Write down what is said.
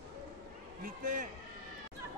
Nite.